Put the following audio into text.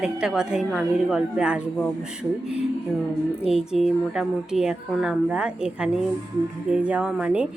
আরেকটা কথাই মামির গল্পে আসবো অবশ্যই। এই যে মোটামুটি এখন আমরা এখানে ঢুকে যাওয়া মানে।